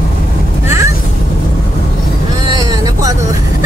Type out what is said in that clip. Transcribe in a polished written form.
Ha? Ha, nampak tu.